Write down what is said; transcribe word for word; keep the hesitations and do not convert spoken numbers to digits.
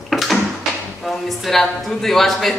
Vamos misturar tudo, eu acho que vai